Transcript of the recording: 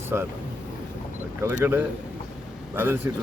ಇಲ್ಲ. ಕೆಳಗಡೆ balance sheet.